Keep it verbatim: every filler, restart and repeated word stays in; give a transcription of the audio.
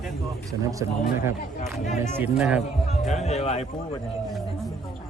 สนับสนุนนะครับแม่สินนะครับ เดี๋ยวเดี๋ยวไอ้ผู้กัน